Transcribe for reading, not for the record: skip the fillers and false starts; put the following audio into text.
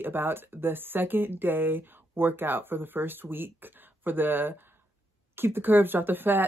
About the second day workout for the first week for the Keep the Curves, Drop the Fat.